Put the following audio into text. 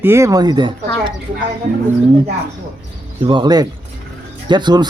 ติบ่สิเด้ สิบอกเลข 702